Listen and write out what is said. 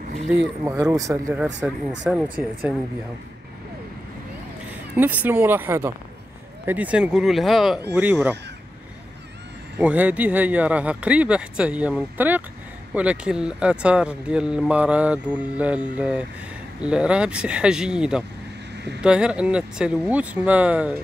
اللي مغروسه اللي غرسها الإنسان وتيعتني بها. نفس الملاحظة هذه تنقولوا لها وريوره، وهذه هي راها قريبه حتى هي من الطريق، ولكن الآثار ديال المرض ولا راها بصحة جيدة. الظاهر ان التلوث ما.